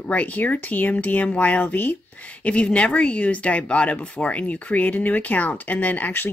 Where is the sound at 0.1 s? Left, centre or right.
Left.